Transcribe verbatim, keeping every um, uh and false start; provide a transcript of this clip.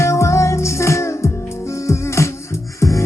왈츠.